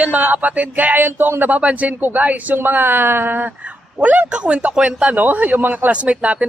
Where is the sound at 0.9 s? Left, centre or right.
Right.